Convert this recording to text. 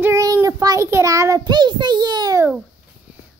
Wondering if I could have a piece of you.